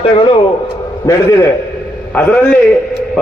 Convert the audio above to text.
ನಡೆದಿದೆ. ಅದರಲ್ಲಿ.